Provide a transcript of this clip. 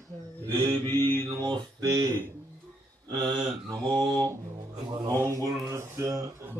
দেবী namaste নমো মঙ্গল।